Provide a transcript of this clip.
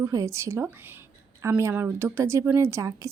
হয়েছিল। আমি আমার উদ্যোক্তা জীবনে যা কিছু।